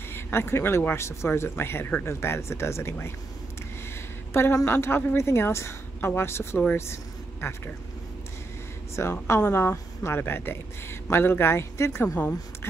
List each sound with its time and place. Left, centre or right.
0.1 s speech: left
4.3 s a woman's voice: left
6.9 s a sound: left
8.9 s speech: left